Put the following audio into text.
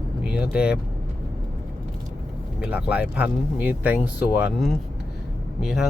มีตั้งแต่ มีหลากหลายพันธุ์มีแตงสวน มีทั้ง